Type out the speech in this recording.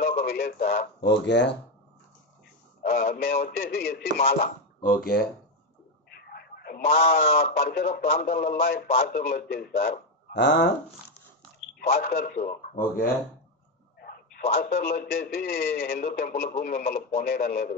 ఒక village sir. Okay. మేము వచ్చేసి ఎస్సీ మాల. ఓకే. మా పరిసర ప్రాంతాలలో పాస్టర్లు వచ్చేసి సార్, పాస్టర్స్. ఓకే. పాస్టర్లు వచ్చేసి హిందూ టెంపుల్ కు మిమ్మల్ని పోనీయడం లేదు.